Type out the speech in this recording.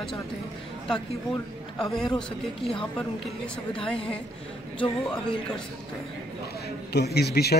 चाहते हैं ताकि वो अवेयर हो सके कि यहाँ पर उनके लिए सुविधाएं हैं जो वो अवेल कर सकते हैं। তো इस বিষয়ে।